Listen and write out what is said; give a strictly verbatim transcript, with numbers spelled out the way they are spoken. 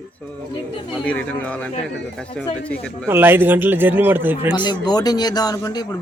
So మేము మళ్ళీ return కావాలంటే కొంచెం కష్టం ఉంటుంది చీకట్లో. మళ్ళీ ఐదు గంటల జర్నీ పడుతుంది ఫ్రెండ్స్. మళ్ళీ బోటింగ్ చేద్దాం అనుకుంటే ఇప్పుడు.